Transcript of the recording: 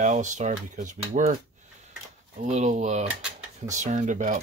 Alistar because we were a little concerned about